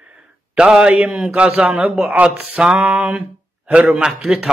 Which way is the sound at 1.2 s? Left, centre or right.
Right.